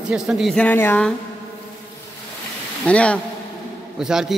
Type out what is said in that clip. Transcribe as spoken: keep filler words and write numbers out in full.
System తీసాననియా అనియా ఒకసారి.